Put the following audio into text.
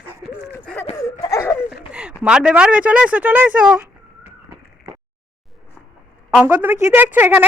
মারবে মারবে, চলে এসো চলে এসো। অঙ্কন, তুমি কি দেখছো এখানে?